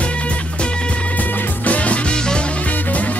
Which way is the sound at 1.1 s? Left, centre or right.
Left.